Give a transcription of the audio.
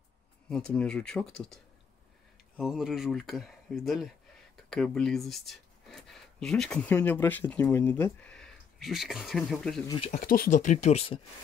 Вот у меня жучок тут, а он рыжулька. Видали, какая близость? Жучка на него не обращает внимания, да? Жучка на него не обращает. Жуч, а кто сюда приперся?